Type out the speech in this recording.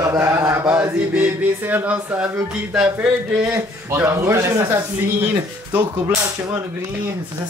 Tá na base, bebê, cê não sabe o que tá perdendo. Joga Bota a multa nessa piscina, tô com o bloco chamando gringo.